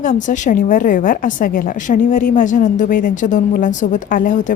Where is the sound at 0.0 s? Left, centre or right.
Left.